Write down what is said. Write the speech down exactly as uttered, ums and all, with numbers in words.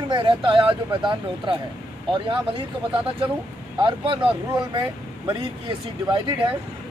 में रहता है, आज वो मैदान में उतरा है। और यहाँ मलीर को बताता चलूँ, अर्बन और रूरल में मलीर की ये सीट डिवाइडेड है।